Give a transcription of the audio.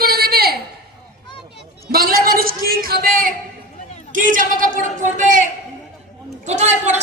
করে দেবে? বাংলার মানুষ কি খাবে, কি জামা কাপড় পরবে, কোথায়?